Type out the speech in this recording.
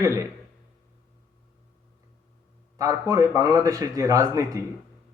গেলে তারপরে বাংলাদেশের যে রাজনীতি,